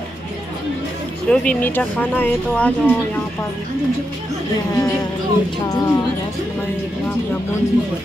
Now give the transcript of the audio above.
जो भी मीठा खाना है तो आ जाओ यहाँ पर। ये है मीठा रसमलाई, गुलाब जामुन।